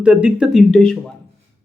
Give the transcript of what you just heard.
দিক তো তিনটেই সমান।